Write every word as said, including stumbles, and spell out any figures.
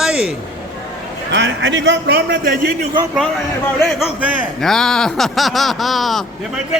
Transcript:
อ่าอันนี้ก็ปลอมนะแต่ยืนอยู่ก็ปลอมไอ้เบาเล่ของแท้ นะ เดี๋ยวไปเต้น.